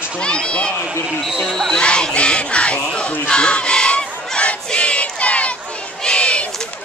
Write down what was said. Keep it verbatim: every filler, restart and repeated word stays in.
twenty-five, going to be third down and long five for East Ridge.